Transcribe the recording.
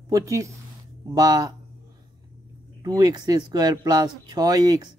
25 বা 2x square plus 6x।